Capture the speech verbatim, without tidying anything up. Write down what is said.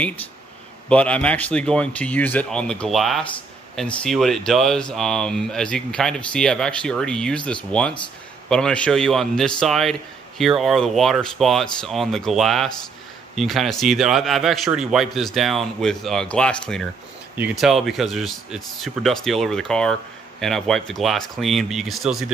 But I'm actually going to use it on the glass and see what it does. Um, as you can kind of see, I've actually already used this once, but I'm gonna show you on this side. Here are the water spots on the glass. You can kinda see that I've, I've actually already wiped this down with uh, glass cleaner. You can tell because there's it's super dusty all over the car, and I've wiped the glass clean, but you can still see